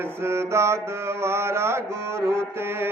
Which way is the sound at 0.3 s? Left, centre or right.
Right.